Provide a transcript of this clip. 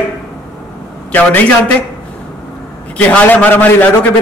क्या वो नहीं जानते कि क्या हाल है हमारा हमारी लाडो के बिना?